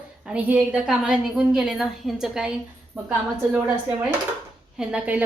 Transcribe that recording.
आणि हे एकदा कामाला निघून गेले ना, ह्यांचं काही मग कामाचं लोड असल्यामुळे ह्यांना काही.